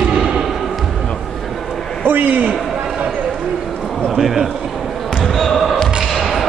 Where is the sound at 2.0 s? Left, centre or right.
Right.